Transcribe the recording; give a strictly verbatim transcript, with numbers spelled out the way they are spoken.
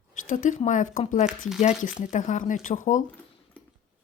Штатив має в комплекті якісний та гарний чохол.